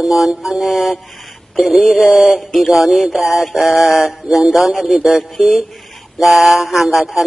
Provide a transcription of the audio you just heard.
قهرمانان دلیر ایرانی در زندان لیبرتی و هموطنان.